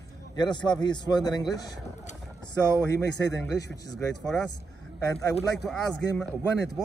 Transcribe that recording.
Yaroslav, he is fluent in English, so he may say it in English, which is great for us. And I would like to ask him when it